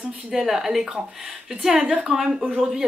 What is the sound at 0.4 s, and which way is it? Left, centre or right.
Speech, centre.